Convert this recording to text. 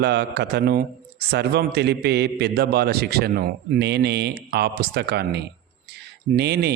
కథను, సర్వం తెలిపే పెద్ద బాల శిక్షను. నేనే ఆ పుస్తకాన్ని. నేనే.